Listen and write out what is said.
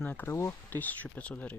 Крило 1500 гривень.